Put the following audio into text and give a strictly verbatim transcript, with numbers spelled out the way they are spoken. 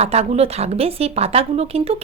পাতাগুলো থাকবে সেই পাতাগুলো কিন্তু।